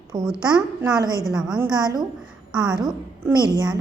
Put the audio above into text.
పూత, 4-5 లవంగాలు, 6 మిరియాలు.